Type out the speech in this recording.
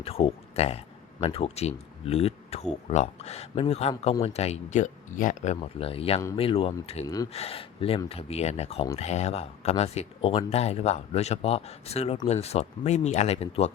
ถูกแต่มันถูกจริงหรือถูกหลอก มันมีความกังวลใจเยอะแยะไปหมดเลย ยังไม่รวมถึง เล่มทะเบียนของแท้เปล่ากรรมสิทธิ์โอนได้หรือเปล่า โดยเฉพาะซื้อรถเงินสดไม่มีอะไรเป็นตัว